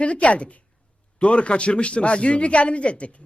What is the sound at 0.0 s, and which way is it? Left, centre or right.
Speech, left.